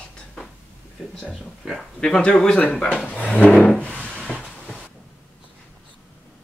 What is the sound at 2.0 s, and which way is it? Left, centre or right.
Speech, centre.